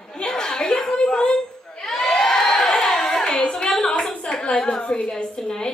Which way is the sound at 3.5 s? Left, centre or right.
Left.